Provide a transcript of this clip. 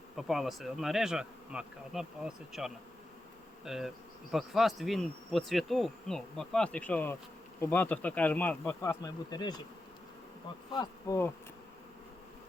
Попалася одна рижа матка, одна попалася чорна. Бакфаст він по цвіту, ну, бакфаст, якщо багато хто каже, бакфаст має бути рижий. Бакфаст по.